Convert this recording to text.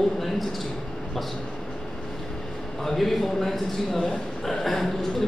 4 9 16, बस आगे भी 4 9 16 आ रहा है, तो उसको।